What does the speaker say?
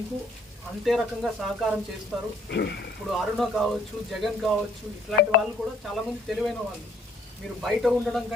అంతే రకంగా సహకారం చేస్తారు. ఇప్పుడు అరుణ కావచ్చు, జగన్ కావచ్చు, ఇట్లాంటి వాళ్ళు కూడా చాలామంది తెలివైన వాళ్ళు. మీరు బయట ఉండడం.